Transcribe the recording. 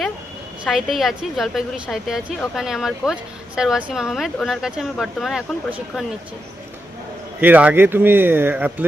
সাইতেই আছি, জলপাইগুড়ি সাইতে আছি। ওখানে আমার কোচ স্যার ওয়াসিম আহমেদ, ওনার কাছে আমি বর্তমানে এখন প্রশিক্ষণ নিচ্ছি। এর আগে তুমি?